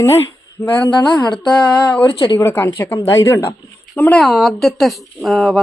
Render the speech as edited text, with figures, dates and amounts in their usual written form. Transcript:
പിന്നെ വേറെന്താണ്, അടുത്ത ഒരു ചെടി കൂടെ കാണിച്ചേക്കാം. ദാ ഇത് കണ്ടോ, നമ്മുടെ ആദ്യത്തെ.